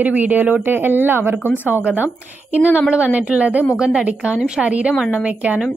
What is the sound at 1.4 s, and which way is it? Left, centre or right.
Speech, left.